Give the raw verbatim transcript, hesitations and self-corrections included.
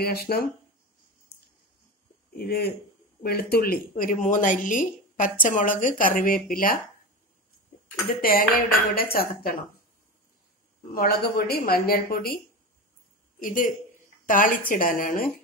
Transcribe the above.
കഷ്ണം, ഇത് വെളുത്തുള്ളി ഒരു മൂന്നല്ലി, പച്ചമുളക്, കറിവേപ്പില. ഇത് തേങ്ങയുടെ കൂടെ ചതക്കണം. മുളക് പൊടി, മഞ്ഞൾപ്പൊടി, ഇത് താളിച്ചിടാനാണ്.